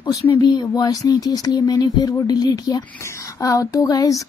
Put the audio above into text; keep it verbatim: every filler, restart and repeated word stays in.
उसमें भी वॉइस नहीं थी, इसलिए मैंने फिर वो डिलीट किया। तो गाइज़।